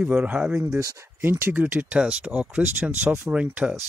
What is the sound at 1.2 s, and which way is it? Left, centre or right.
Speech, right.